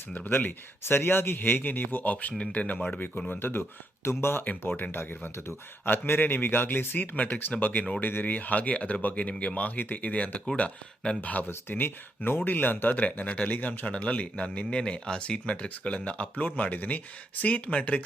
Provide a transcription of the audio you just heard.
ಸಂದರ್ಭದಲ್ಲಿ ಸರಿಯಾಗಿ ಹೇಗೆ ನೀವು ಆಪ್ಷನ್ ಎಂಟ್ರಿಯನ್ನು ಮಾಡಬೇಕು ಅನ್ನುವಂಥದ್ದು ತುಂಬಾ ಇಂಪಾರ್ಟೆಂಟ್ ಆಗಿರುವಂಥದ್ದು. ಆದ್ಮೇಲೆ ನೀವು ಈಗಾಗಲೇ ಸೀಟ್ ಮ್ಯಾಟ್ರಿಕ್ಸ್ನ ಬಗ್ಗೆ ನೋಡಿದಿರಿ, ಹಾಗೆ ಅದರ ಬಗ್ಗೆ ನಿಮಗೆ ಮಾಹಿತಿ ಇದೆ ಅಂತ ಕೂಡ ನಾನು ಭಾವಿಸ್ತೀನಿ. ನೋಡಿಲ್ಲ ಅಂತಾದರೆ ನನ್ನ ಟೆಲಿಗ್ರಾಮ್ ಚಾನಲ್ನಲ್ಲಿ ನಾನು ನಿನ್ನೆನೆ ಆ ಸೀಟ್ ಮ್ಯಾಟ್ರಿಕ್ಸ್ಗಳನ್ನು ಅಪ್ಲೋಡ್ ಮಾಡಿದ್ದೀನಿ. Seat matrix.